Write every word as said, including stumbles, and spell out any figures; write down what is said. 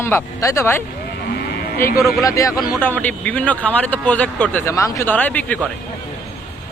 সম্ভব, তাই তো ভাই? এই গরুগুলা দিয়ে এখন মোটামুটি বিভিন্ন খামারে তো প্রজেক্ট করতেছে, মাংস ধরাই বিক্রি করে।